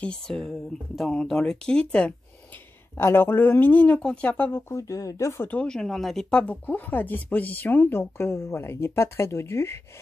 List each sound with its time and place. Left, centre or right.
0.3 s speech: centre
3.0 s speech: left; by 4.5 s centre
4.5 s speech: left
4.7 s speech: left
5.6 s speech: centre
6.4 s speech: left